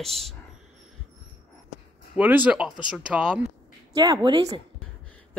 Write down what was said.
What is it, Officer Tom? Yeah, what is it?